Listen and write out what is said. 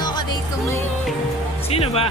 Kadate ko ngayon. Sino ba?